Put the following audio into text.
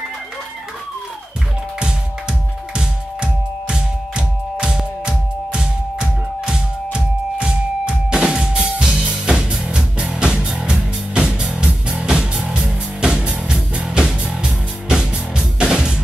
(no speech)